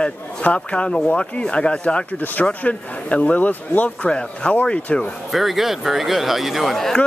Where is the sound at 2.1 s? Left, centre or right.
Left.